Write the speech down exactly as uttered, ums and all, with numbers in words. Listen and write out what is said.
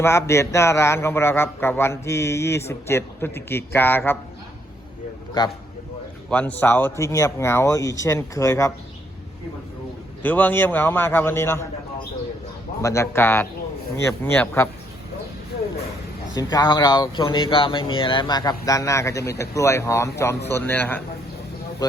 มาอัปเดตหน้าร้านของเราครับ กับวันที่ ยี่สิบเจ็ด พฤศจิกาครับ กับ วันเสาร์ที่เงียบเหงาอีกเช่นเคยครับ ถือว่าเงียบเหงามากครับวันนี้เนาะ บรรยากาศเงียบเงียบครับ สินค้าของเราช่วงนี้ก็ไม่มีอะไรมากครับ ด้านหน้าก็จะมีแต่กล้วยหอมจอมซนเนี่ยนะฮะ